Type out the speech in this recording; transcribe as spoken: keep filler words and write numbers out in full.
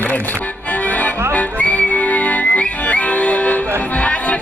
Ręce.